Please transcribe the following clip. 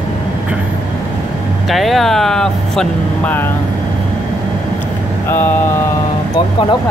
Cái phần mà có cái con ốc này.